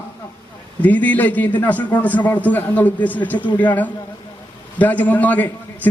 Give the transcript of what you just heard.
രീതിയിലേക്ക് Indian national കോൺഗ്രസിനെ വളർത്തുക എന്നുള്ള ഉദ്ദേശ ലക്ഷ്യത്തോടുകൂടിയാണ് രാജ്യമൊന്നാകെ.